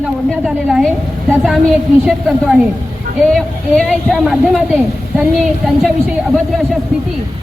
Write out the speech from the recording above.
ओढण्यात आलेला आहे, त्याचा आम्ही एक निषेध करतो आहे. AIच्या माध्यमातून त्यांनी त्यांच्याविषयी अभद्र अशा स्थिती.